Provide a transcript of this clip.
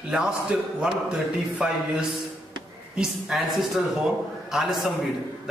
Last 135 years, his ancestral home, Alasam Veedu,